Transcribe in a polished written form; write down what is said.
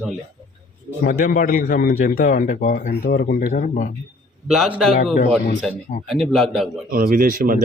మద్యం బాటిల్కి సంబంధించి ఎంత, అంటే ఎంతవరకు ఉంటాయి sir? Black dog bottles అన్ని black dog bottles. విదేశీ మద్యం.